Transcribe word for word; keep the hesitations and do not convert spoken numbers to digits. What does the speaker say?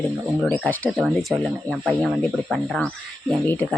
உங்களுடைய கஷ்டத்தை வந்து சொல்லுங்கள். என் பையன் வந்து இப்படி பண்ணுறான், என் வீட்டுக்காரர்.